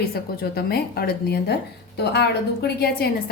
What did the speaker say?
શકો છો તમે અડદની અંદર. તો આ અડદ ઉકળી ગયા છે એને.